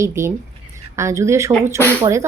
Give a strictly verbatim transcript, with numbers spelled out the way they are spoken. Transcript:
দিন। আর যদিও সবুজ চুল পরে। তো।